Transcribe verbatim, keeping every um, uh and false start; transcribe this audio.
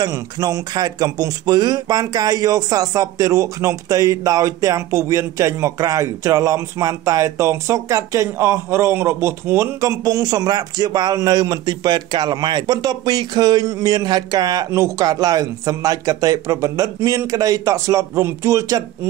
ក្នុងខេត្តកំពង់ស្ពឺ បានកាយយកសាកសពទារកក្នុងផ្ទៃដោយទាំងពោះវៀនចេញមកក្រៅ ច្រឡំស្មានតែតងសុកកាត់ចេញអស់ រងរបួសធ្ងន់ កំពុងសម្រាកព្យាបាលនៅមន្ទីរពេទ្យកាឡម៉ែត។ បន្ទាប់ពីឃើញមានហេតុការណ៍នោះកើតឡើង សម្ដេចកតិព្រឹទ្ធបណ្ឌិតមានក្តីតក់ស្លុតរំជួលចិត្ត។